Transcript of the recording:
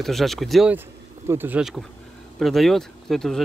Эту жвачку делает, кто эту жвачку продает, кто эту